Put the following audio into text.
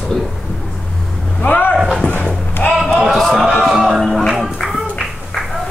Have to stop it somewhere in our own.